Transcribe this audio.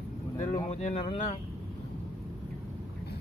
De lumutnya narena.